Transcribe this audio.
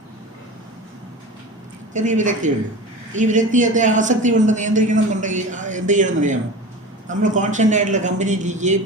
ചെറിയ വിരക്തിയുണ്ട്. ഈ വിരക്തിയെ ആസക്തി കൊണ്ട് നിയന്ത്രിക്കണം എന്നുണ്ടെങ്കിൽ എന്ത് ചെയ്യണമെന്നറിയാമോ? നമ്മൾ കോൺസ്റ്റൻ്റ് ആയിട്ടുള്ള കമ്പനിയിലേക്ക്.